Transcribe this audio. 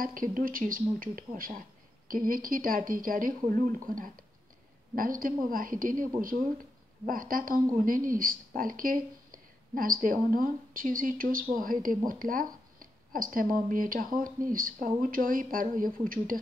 که دو چیز موجود باشد که یکی در دیگری حلول کند. نزد موحدین بزرگ وحدت آنگونه نیست، بلکه نزد آنان چیزی جز واحد مطلق از تمامی جهات نیست و او جایی برای وجود.